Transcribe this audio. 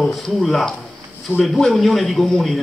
Sulle due unioni di comuni.